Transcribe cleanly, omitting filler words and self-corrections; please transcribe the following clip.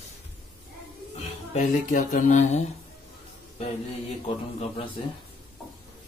पहले क्या करना है, पहले ये कॉटन कपड़ा से।